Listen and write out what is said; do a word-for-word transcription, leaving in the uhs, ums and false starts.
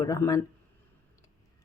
Rahman.